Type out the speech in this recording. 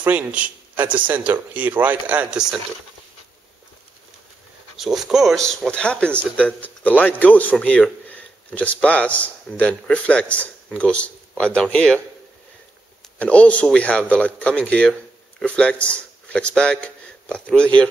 Fringe at the center, here right at the center. So of course, what happens is that the light goes from here and just pass and then reflects and goes right down here. And also we have the light coming here, reflects, reflects back, pass through here.